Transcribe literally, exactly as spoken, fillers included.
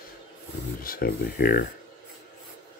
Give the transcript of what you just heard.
And just have the hair.